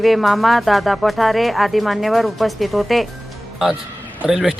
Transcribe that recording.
मामा, दादा पठारे आदी मान्यवर उपस्थित होते. आज रेल्वे.